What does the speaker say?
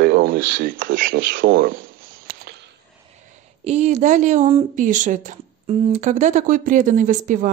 They only see Krishna's form. И далее он пишет: когда такой преданный воспевает,